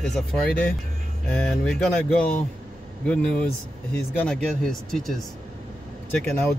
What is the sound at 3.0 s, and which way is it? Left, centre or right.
Speech, centre.